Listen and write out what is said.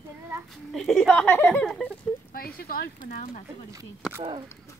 Ja. Bare ikke gå altfor nærme, så går det fint.